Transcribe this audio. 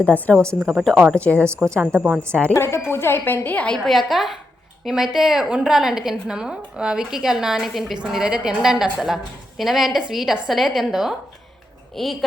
దసరా వస్తుంది కాబట్టి ఆర్డర్ చేసేసుకోవచ్చు, అంత బాగుంది శారీ. అయితే పూజ అయిపోయింది. అయిపోయాక మేమైతే ఉండ్రాలండి తింటున్నాము. విక్కీకి వెళ్ళినా అని తినిపిస్తుంది. ఇదైతే తిందండి అసలు, తినవే అంటే స్వీట్ అస్సలే తిందో.